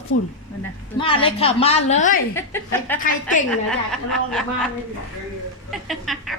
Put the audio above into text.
ฝุ่น มันนะ มาเลยค่ะ มาเลย ใครเก่งนะอยากจะลองมาเลย